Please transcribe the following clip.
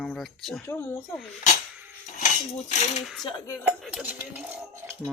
কামড়াচ্ছে। প্রচুর মশা হয়েছে। গুছিয়ে নিচ্ছে, আগে এটা ধুয়ে নি।